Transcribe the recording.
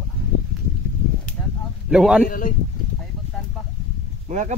Lawan. Mga.